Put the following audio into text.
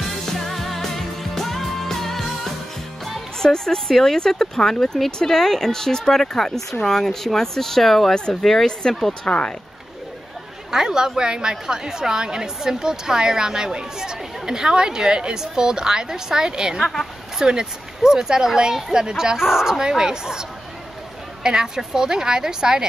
So Cecilia's at the pond with me today, and she's brought a cotton sarong, and she wants to show us a very simple tie. I love wearing my cotton sarong in a simple tie around my waist. And how I do it is fold either side in, so it's at a length that adjusts to my waist. And after folding either side